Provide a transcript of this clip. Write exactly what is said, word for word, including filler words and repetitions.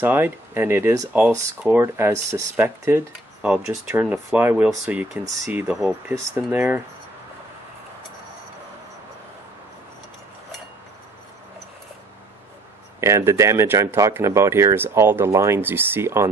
Side, and it is all scored as suspected. I'll just turn the flywheel so you can see the whole piston there. And the damage I'm talking about here is all the lines you see on